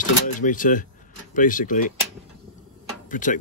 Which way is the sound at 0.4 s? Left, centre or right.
Left.